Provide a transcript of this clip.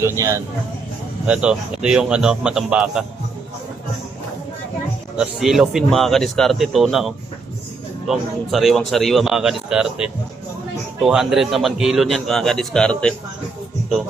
Niyan. Ito yung ano, matambaka. Tapos yellowfin mga kadiskarte, tuna oh. Ito ang sariwang sariwa mga kadiskarte. 200 naman kilo niyan mga kadiskarte. Ito.